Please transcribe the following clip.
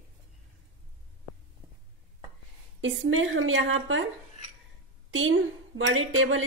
इसमें हम यहाँ पर 3 बड़े टेबल